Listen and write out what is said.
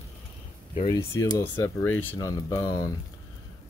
You already see a little separation on the bone.